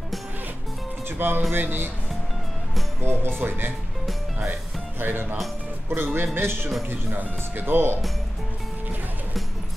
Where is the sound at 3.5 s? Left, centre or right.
Right.